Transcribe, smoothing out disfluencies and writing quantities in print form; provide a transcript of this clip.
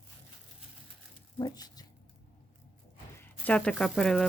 Бачите? Ця така переливається.